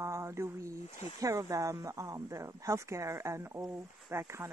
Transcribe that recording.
Do we take care of them, the healthcare and all that kind